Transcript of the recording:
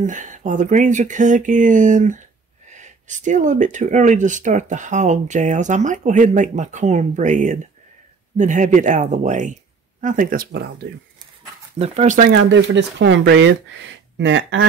While the greens are cooking, still a little bit too early to start the hog jowls. I might go ahead and make my cornbread, then have it out of the way. I think that's what I'll do. The first thing I'll do for this cornbread, now I